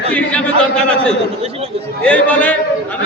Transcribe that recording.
হিসাবে দরকার আছে। এই বলে আমি।